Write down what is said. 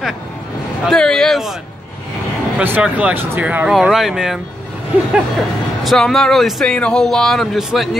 There he is. From Star Collections here. How are you? All right, man. So I'm not really saying a whole lot. I'm just letting you